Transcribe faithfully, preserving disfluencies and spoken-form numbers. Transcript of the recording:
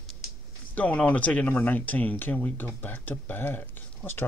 Going on to ticket number nineteen. Can we go back to back? Let's try.